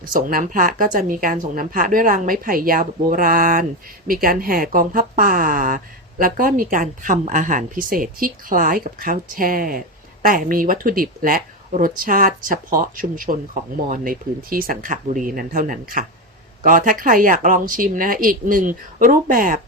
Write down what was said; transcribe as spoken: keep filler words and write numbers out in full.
ส่งน้ำพระก็จะมีการส่งน้ำพระด้วยรางไม้ไผ่ยาวแบบโบราณ มีการแห่กองผ้าป่า แล้วก็มีการทำอาหารพิเศษที่คล้ายกับข้าวแช่ แต่มีวัตถุดิบและรสชาติเฉพาะชุมชนของมอญในพื้นที่สังขบุรีนั้นเท่านั้นค่ะ ก็ถ้าใครอยากลองชิมนะคะอีกหนึ่งรูปแบบ